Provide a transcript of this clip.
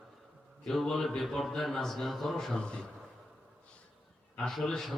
কেউ বলে বেপর্দায় নাচ গান করো শান্তি। আসলে।